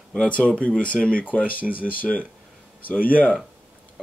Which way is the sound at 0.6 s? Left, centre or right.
Left.